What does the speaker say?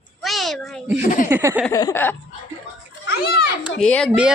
એક બે.